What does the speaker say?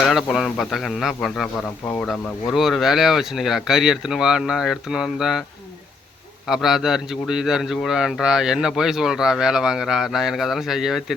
விளையாட போகலான்னு பார்த்தாக்கா என்ன பண்ணுறா பாரு, போக விடாம ஒரு ஒரு வேலையாக வச்சுன்னுக்கிறா. கறி எடுத்துன்னு வான்னா எடுத்துன்னு வந்தேன். அப்புறம் அதை அரிஞ்சு கொடு, இதை அரிஞ்சு கொடுன்றா. என்ன போய் சொல்கிறா, வேலை வாங்குறா. நான் எனக்கு அதெல்லாம் செய்யவே தெரியாது.